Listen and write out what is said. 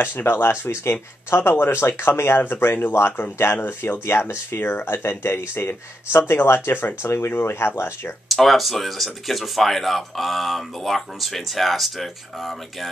Question about last week's game. Talk about what it was like coming out of the brand new locker room, down to the field, the atmosphere at Venditte Stadium. Something a lot different, something we didn't really have last year. Oh, absolutely. As I said, the kids were fired up. The locker room's fantastic. Again,